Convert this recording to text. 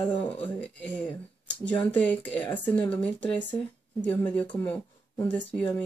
Yo antes, hace en el 2013, Dios me dio como un desvío a mi